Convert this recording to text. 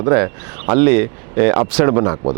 ಅಂದರೆ ಅಲ್ಲಿ ಅಪ್ಸೆಣಬನ್ನು ಹಾಕ್ಬೋದು.